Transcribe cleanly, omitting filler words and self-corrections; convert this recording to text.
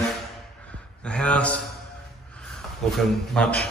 The house looking much